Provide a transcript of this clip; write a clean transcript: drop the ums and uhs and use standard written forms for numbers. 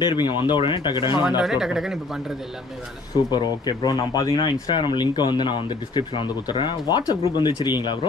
இருப்பீங்க, வந்த உடனே டக்கு டக்குன்னு வந்து வந்த உடனே டக்கு டக்குன்னு இப்போ பண்ணுறது எல்லாமே வேலை. Super, okay bro. நான் பார்த்தீங்கன்னா இன்ஸ்டாகிராம் லிங்க்கை வந்து நான் வந்து டிஸ்கிரிப்ஷனில் வந்து கொடுத்துட்றேன். வாட்ஸ்அப் குரூப் வந்து வச்சிருக்கீங்களா ப்ரோ?